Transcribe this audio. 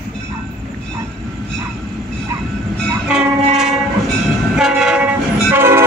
(no speech)